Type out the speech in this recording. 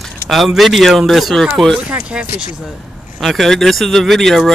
I'm videoing this real quick. What kind of catfish is that? Okay, this is a video right.